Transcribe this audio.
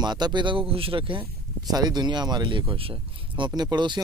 माता पिता को खुश रखें, सारी दुनिया हमारे लिए खुश है। हम अपने पड़ोसियों।